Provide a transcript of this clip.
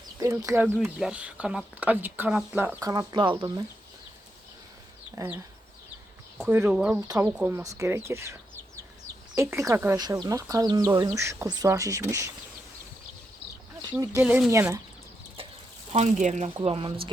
Benimkiler büyüdüler. Kanat, azıcık kanatlı aldım ben. Kuyruğu var. Bu tavuk olması gerekir. Etlik arkadaşlar bunlar. Karnı doymuş. Kursağı şişmiş. Şimdi gelelim yeme. Hangi yemden kullanmanız